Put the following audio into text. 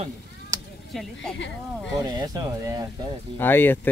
Chelita, yo. Por eso, ya ustedes sí. Ahí.